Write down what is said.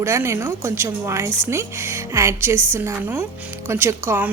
కూడా నేను కొంచెం వాయిస్ని యాడ్ చేస్తున్నాను, కొంచెం.